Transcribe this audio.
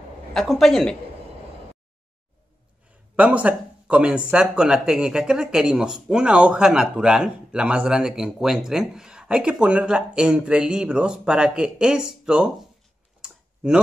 Acompáñenme. Vamos a comenzar con la técnica. ¿Qué requerimos? Una hoja natural, la más grande que encuentren. Hay que ponerla entre libros para que esto no